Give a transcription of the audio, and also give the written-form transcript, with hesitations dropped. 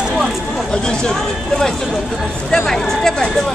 Давайте, давайте.